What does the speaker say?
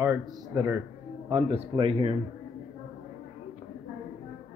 Arts that are on display here.